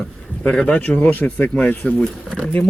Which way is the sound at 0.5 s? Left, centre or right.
Centre.